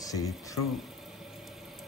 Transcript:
See through.